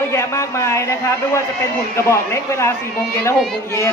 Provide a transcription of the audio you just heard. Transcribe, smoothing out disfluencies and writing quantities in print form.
อะแยะมากมายนะครับไม่ว่าจะเป็นหุ่นกระบอกเล็กเวลา 4 โมงเย็นและ 6 โมงเย็น